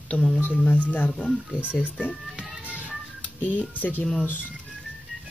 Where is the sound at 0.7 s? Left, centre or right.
Left.